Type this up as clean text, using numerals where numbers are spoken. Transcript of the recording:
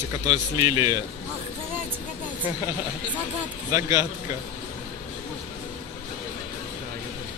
Который слили. Ах, давайте гадать. Загадка. Загадка. Да, я тоже.